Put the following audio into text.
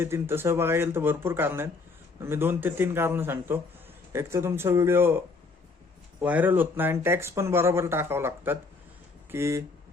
तीन तसं बघायला गेलं तर भरपूर कारण आहेत. मी दोन ते तीन कारणं सांगतो. एक तर तुमचा व्हिडिओ व्हायरल होत नाही आणि टॅक्स पण बरोबर टाकावं लागतात की.